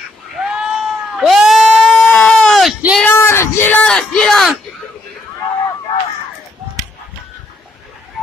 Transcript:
Oh, Shilan, Shilan, Shilan.